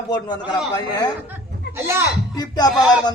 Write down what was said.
போட்டு வந்துக்கிறான் பையன். ஐயா. டிப் டாப்பா வேற.